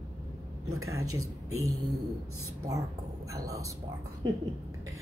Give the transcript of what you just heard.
Look how I just beam sparkle. I love sparkle.